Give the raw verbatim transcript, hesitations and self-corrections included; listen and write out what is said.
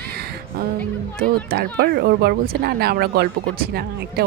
তো তারপর ওর বর বলছে, না না, আমরা গল্প করছি না, একটা।